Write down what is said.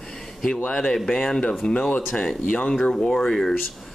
He led a band of militant younger warriors.